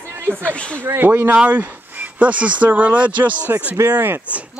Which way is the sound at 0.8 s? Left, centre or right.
Right.